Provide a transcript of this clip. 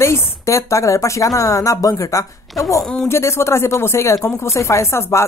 Três tetos, tá, galera? Pra chegar na bunker, tá? Um dia desse eu vou trazer pra vocês, galera, como que você faz essas